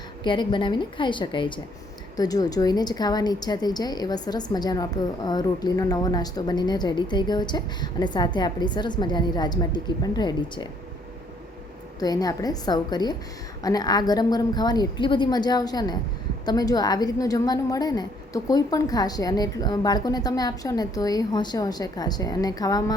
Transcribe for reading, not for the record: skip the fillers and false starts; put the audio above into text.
ક્યારેક બનાવીને ખાઈ શકાય છે. તો જો જોઈને જ ખાવાની ઈચ્છા થઈ જાય એવા સરસ મજાનો આપણો રોટલીનો નવો નાસ્તો બનીને રેડી થઈ ગયો છે અને સાથે આપણી સરસ મજાની રાજમા ટીકી પણ રેડી છે. તો એને આપણે સર્વ કરીએ અને આ ગરમ ગરમ ખાવાની એટલી બધી મજા આવશે ને, તમે જો આવી રીતનું જમવાનું મળે ને તો કોઈ પણ ખાશે અને બાળકોને તમે આપશો ને તો એ હોંશે હોંશે ખાશે અને ખાવામાં.